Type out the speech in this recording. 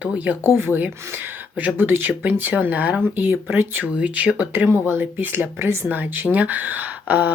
Яку ви, вже будучи пенсіонером і працюючи, отримували після призначення.